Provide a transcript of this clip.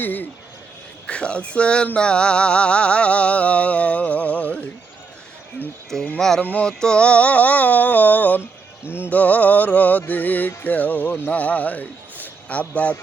কাছে নাই, তোমার মতন দরদি কেউ নাই আব্বা।